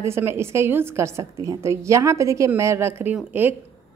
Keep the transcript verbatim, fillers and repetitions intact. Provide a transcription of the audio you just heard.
समय इसका यूज़ कर सकती हैं। तो यहाँ पे देखिए मैं रख रही हूँ एक।